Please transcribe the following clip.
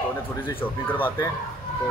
तो उन्हें थोड़ी सी शॉपिंग करवाते हैं। तो।